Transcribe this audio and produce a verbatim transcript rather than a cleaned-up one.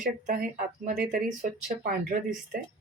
शकता, हे आतमध्ये तरी स्वच्छ पांढरं दिसतंय.